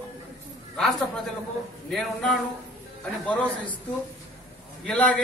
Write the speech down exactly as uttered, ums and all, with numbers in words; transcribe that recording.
రాష్ట్ర ప్రజలకు నేనున్నాను అని భరోసా ఇస్తూ ఇలాగే.